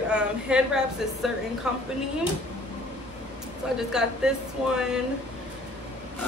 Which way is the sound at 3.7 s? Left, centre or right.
Centre.